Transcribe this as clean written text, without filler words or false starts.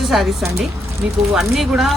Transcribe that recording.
శారీస్ అండి. మీకు అన్నీ కూడా.